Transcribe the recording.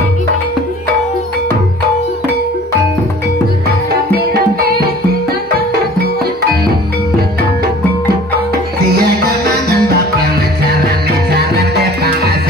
Tiada mangan bapang carane carane.